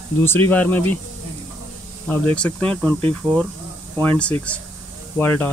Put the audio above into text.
दूसरी बार में भी आप देख सकते हैं 24.6 वाल्ट।